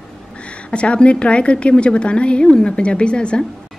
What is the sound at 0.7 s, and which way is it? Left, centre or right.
A woman's voice, left.